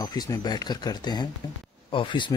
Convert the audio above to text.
Office में बैठकर करते हैं। ऑफिस में।